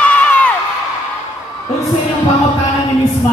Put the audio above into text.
Unsa yung pangutana ni Miss?